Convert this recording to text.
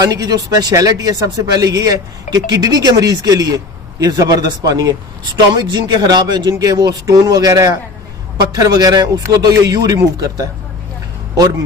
पानी की जो स्पेशलिटी है सबसे पहले ये है कि किडनी के मरीज के लिए ये जबरदस्त पानी है। स्टोमिक जिनके खराब है, जिनके वो स्टोन वगैरह है, पत्थर वगैरह है, उसको तो ये you remove करता है। और